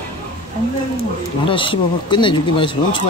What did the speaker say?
하나 씹어봐. 끝내주기만 해서 엄청.